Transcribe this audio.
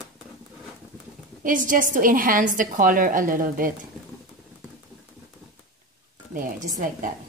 It's just to enhance the color a little bit. There, just like that.